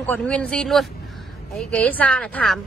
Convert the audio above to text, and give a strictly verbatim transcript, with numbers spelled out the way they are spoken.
Còn nguyên zin luôn. Đấy, ghế da này, thảm.